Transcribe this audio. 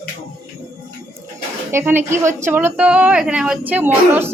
এখানে কি হচ্ছে বলো তো? এখানে হচ্ছে মটর।